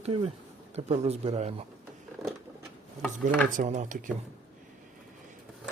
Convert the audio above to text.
Тепер розбираємо. Розбирається вона таким.